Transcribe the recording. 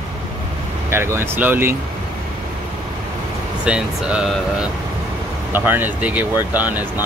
Gotta go in slowly since the harness did get worked on. It's not